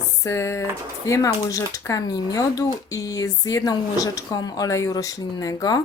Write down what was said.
Z 2 łyżeczkami miodu i z 1 łyżeczką oleju roślinnego.